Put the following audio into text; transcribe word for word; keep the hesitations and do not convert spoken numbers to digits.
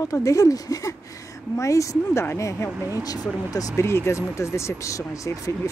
Falta dele. Mas não dá, né? Realmente foram muitas brigas, muitas decepções. Ele me